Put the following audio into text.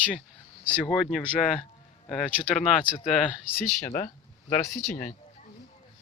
Сьогодні вже 14 січня, да? Зараз січень?